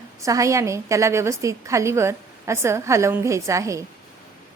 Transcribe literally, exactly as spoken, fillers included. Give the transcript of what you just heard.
सहाय्याने त्याला व्यवस्थित खालीवर असं हलवून घ्यायचं आहे.